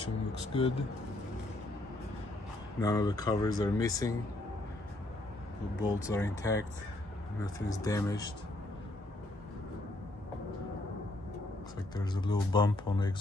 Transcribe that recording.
Looks good. None of the covers are missing. The bolts are intact. Nothing is damaged. Looks like there's a little bump on the